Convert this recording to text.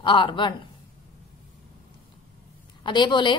R1. അതേപോലെ